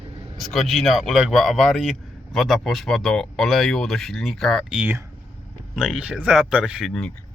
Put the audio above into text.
Skodzina uległa awarii, woda poszła do oleju, do silnika i no i się zatarł silnik.